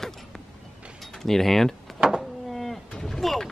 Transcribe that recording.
Need a hand? Whoa!